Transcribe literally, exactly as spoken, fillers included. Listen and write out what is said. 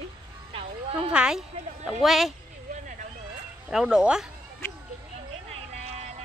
Không phải, đậu que. Đậu đũa.